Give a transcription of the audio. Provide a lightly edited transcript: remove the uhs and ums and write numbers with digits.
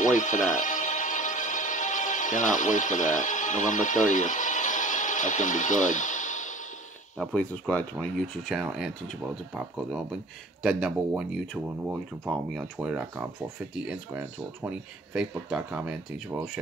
Wait for that. Cannot wait for that. November 30th. That's gonna be good. Now please subscribe to my YouTube channel, Anthony Chabot Pop Culture Open, the #1 YouTuber in the world. You can follow me on Twitter.com 450, Instagram 1220, Facebook.com Anthony Chabot.